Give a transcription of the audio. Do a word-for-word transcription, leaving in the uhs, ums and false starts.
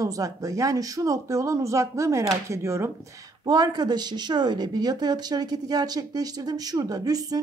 Uzaklığı, yani şu noktaya olan uzaklığı merak ediyorum. Bu arkadaşı şöyle bir yatay atış hareketi gerçekleştirdim. Şurada düşsün.